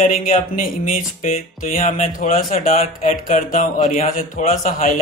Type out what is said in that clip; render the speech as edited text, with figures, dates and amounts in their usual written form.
करेंगे अपने इमेज पे। तो यहाँ मैं थोड़ा सा डार्क ऐड करता हूँ और यहाँ से थोड़ा सा हाईलाइट।